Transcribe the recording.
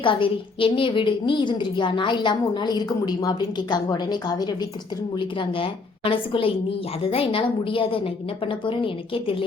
காவேரி என்னைய விடு, நீ இருந்துருவியா, நான் இல்லாம உன்னால இருக்க முடியுமா அப்படின்னு கேட்காங்க. உடனே காவேரி அப்படி திரு திருன்னு முழிக்கிறாங்க. மனசுக்குள்ள நீ அதை தான் என்னால முடியாத, நான் என்ன பண்ண போறேன்னு எனக்கே தெரியல.